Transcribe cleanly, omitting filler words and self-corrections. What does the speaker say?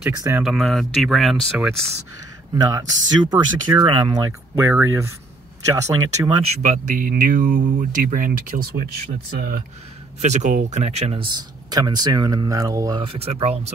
Kickstand on the Dbrand, so it's not super secure, and I'm like wary of jostling it too much, but the new Dbrand kill switch that's a physical connection is coming soon, and that'll fix that problem. So.